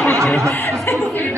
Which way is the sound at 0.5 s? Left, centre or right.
Left.